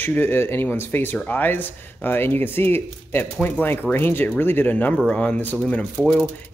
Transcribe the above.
Shoot it at anyone's face or eyes, and you can see at point blank range, it really did a number on this aluminum foil.